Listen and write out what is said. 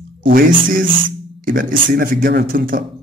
Oasis، يبقى ال S هنا في الجمع بتنطق.